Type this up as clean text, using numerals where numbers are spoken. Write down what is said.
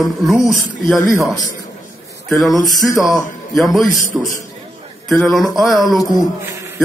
On luust ja lihast, kellel on süda ja mõistus, kellel on ajalugu.